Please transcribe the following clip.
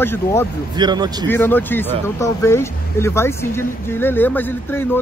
Do óbvio, vira notícia. Vira notícia. Então talvez ele vai sim de Lelê, mas ele treinou.